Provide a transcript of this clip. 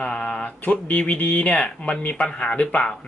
ชุด DVD เนี่ยมันมีปัญหาหรือเปล่า